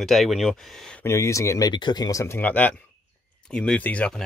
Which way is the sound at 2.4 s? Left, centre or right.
Left.